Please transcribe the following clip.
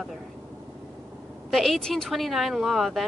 The 1829 law then